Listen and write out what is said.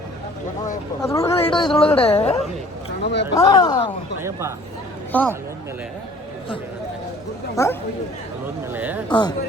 ಅದ್ರೊಳಗಡೆ ಇಡೋ, ಇದ್ರೊಳಗಡೆ. ಹಾಂ. ಅಯ್ಯಪ್ಪ. ಹಾಂ. ಅಲ್ಲಿ ಹೋದ್ಮೇಲೆ. ಹಾಂ. ಅಲ್ಲಿ ಹೋದ್ಮೇಲೆ. ಹಾಂ.